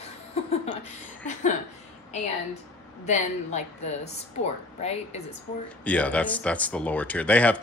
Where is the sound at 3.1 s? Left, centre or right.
Left.